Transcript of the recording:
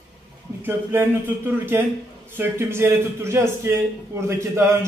Köprülerini tuttururken söktüğümüz yere tutturacağız ki buradaki daha önce